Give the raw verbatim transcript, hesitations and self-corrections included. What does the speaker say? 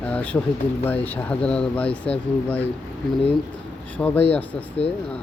শহীদুল ভাই, শাহজালাল ভাই, সাইফুল ভাই, মানে সবাই আস্তে আস্তে।